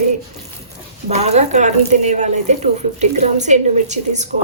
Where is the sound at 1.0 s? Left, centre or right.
Centre.